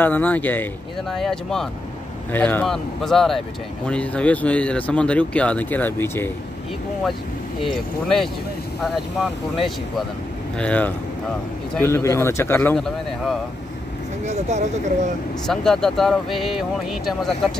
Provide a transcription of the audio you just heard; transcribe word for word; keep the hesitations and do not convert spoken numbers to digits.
दा नाम क्या है? इदा नाम है अजमान। अजमान बाजार है बैठे। हुन जिथा वेसु जरा समंदर क्या आदन केड़ा बीच है? ई को अज ए कुरनेश अजमान कुरनेश ही को आदन। हां। हां, चल पे हुन चक्कर लाऊं। हां। संगत दा तारुफ तो करवा। संगत दा तारुफ है हुन ही टाइम असां।